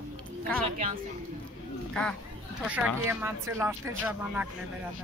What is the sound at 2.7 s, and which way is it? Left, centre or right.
Speech, centre.